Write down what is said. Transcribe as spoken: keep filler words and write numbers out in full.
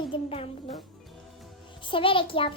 Ben bunu. Severek yaptım.